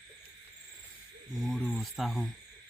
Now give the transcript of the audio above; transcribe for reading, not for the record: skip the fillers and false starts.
మూడు ఉత్సాహం.